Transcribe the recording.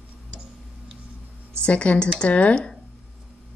Second to third.